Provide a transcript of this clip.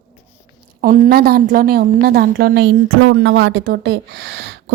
ఉన్న దాంట్లోనే ఇంట్లో ఉన్న వాటితోటే.